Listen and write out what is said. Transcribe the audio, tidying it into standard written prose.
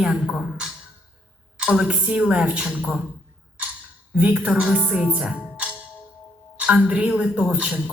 Олексій Левченко, Віктор Лисиця, Андрій Литовченко.